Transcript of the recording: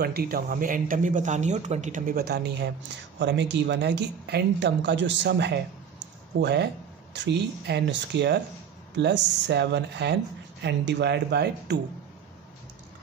20 term. हमें N term भी बतानी है और 20 टर्म भी बतानी है। और हमें गिवन है कि एन टर्म का जो सम है वो है 3n square plus 7n and divide by 2।